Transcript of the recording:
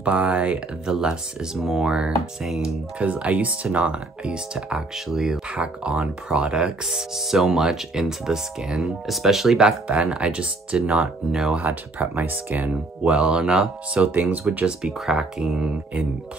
By the less is more saying, because I used to actually pack on products so much into the skin. Especially back then, I just did not know how to prep my skin well enough. So things would just be cracking in